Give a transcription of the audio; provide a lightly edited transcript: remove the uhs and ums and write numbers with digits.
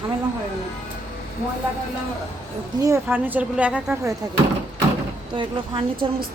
ঝামেলা হয় অনেক, ময়লা টয়লা দিয়ে ফার্নিচারগুলো একাকার হয়ে থাকে। তো এগুলো ফার্নিচার।